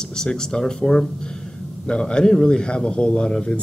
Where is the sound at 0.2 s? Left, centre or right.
Centre.